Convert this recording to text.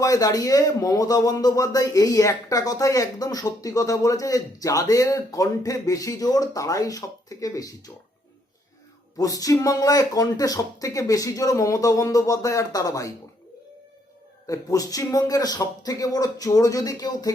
দাঁড়িয়ে মমতা বন্দ্যোপাধ্যায় এই একটা কথাই একদম সত্যি কথা বলেছে যে যাদের কণ্ঠে বেশি জোর তারাই সব থেকে বেশি চোর। পশ্চিমবাংলায় কণ্ঠে সব থেকে বেশি জোর মমতা বন্দ্যোপাধ্যায় আর তারা ভাইপোর। তাই পশ্চিমবঙ্গের সব থেকে বড় চোর যদি কেউ থেকে